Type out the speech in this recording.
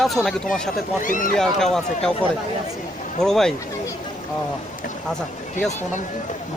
আছো নাকি তোমার সাথে তোমার ফ্যামিলি আর কেউ আছে, কেউ করে? বড় ভাই। ও, আচ্ছা ঠিক আছে। তোমার নাম কি?